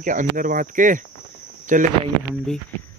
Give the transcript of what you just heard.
के अंदर बात के चले जाएंगे हम भी।